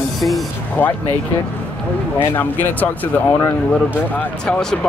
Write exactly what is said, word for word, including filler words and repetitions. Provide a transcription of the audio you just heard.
See, quite naked. And I'm gonna talk to the owner in a little bit. Uh, tell us about.